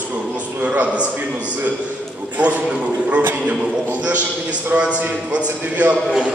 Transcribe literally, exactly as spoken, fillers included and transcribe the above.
Обласної ради спільно з профільними управліннями облдержадміністрації. двадцять дев'ятого.